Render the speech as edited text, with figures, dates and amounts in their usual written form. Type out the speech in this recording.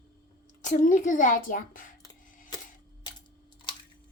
Şimdi güzel yap.